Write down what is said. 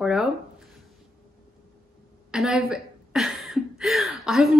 Porto. And I've